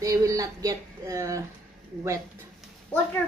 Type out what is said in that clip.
They will not get wet. Water.